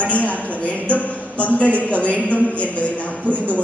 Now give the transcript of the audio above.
பணியாற்ற வேண்டும், பங்களிக்க வேண்டும் என்பதை நாம் புரிந்து.